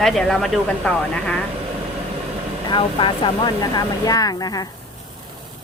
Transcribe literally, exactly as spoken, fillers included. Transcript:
แล้วเดี๋ยวเรามาดูกันต่อนะคะ เอาปลาแซลมอนนะคะ มาย่างนะคะ